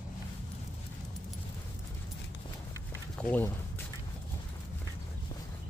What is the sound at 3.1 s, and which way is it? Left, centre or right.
Speech, centre.